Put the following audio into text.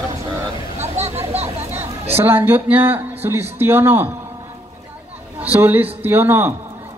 Selanjutnya Sulistiono. Sulistiono.